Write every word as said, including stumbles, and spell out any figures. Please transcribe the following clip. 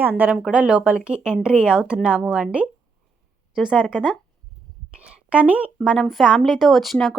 అందరం కూడా లోపలికి ఎంట్రీ అవుతున్నాము అండి. చూసారు కదా. కానీ మనం ఫ్యామిలీతో వచ్చినా.